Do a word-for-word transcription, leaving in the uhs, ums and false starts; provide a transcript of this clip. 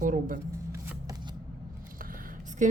Хвороби. З ким